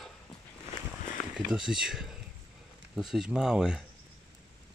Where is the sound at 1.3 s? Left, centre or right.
Centre.